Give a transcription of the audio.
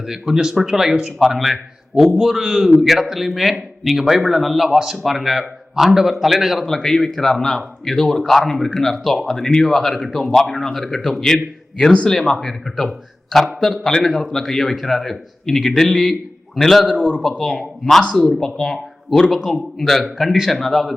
கொஞ்சம் ஸ்பிரிச்சுவலா யோசிச்சு பாருங்களேன். ஒவ்வொரு இடத்துலையுமே நீங்க பைபிளை நல்லா வாசிச்சு பாருங்க. ஆண்டவர் தலைநகரத்துல கை வைக்கிறார்னா ஏதோ ஒரு காரணம் இருக்குன்னு அர்த்தம். அது நினிவேவாக இருக்கட்டும், பாபிலோனாக இருக்கட்டும், ஏன் எருசலேமாக இருக்கட்டும், கர்த்தர் தலைநகரத்துல கையை வைக்கிறாரு. இன்னைக்கு டெல்லி நில அதிர்வு ஒரு பக்கம், மாசு ஒரு பக்கம், ஒரு பக்கம் இந்த கண்டிஷன், அதாவது